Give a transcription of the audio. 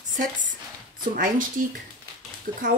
Sets zum Einstieg gekauft.